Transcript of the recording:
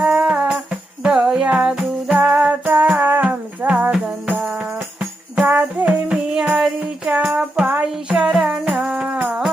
दया दुधाचा आमचा धंदा. जाते मी हरीच्या पायी शरण.